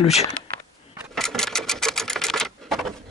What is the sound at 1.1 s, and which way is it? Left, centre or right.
Sewing machine, centre.